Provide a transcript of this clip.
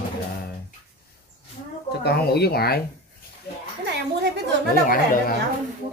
Rồi. Sao con không ngủ với ngoại? Cái này mua thêm cái giường nó đâu có để được nhỉ?